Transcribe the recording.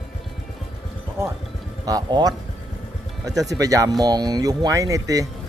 ปลาออด ปลาออดแล้วจะสิพยายามมองอยู่ห้วยนี่ติ